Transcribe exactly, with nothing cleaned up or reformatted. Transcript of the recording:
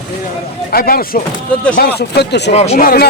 I বারোশো, বারোশো, চোদ্দশো, পনেরোশো।